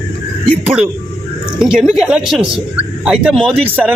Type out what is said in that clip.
ఇప్పుడు ఇంకెందుకు ఎలక్షన్స్? అయితే మోదీకి సరే.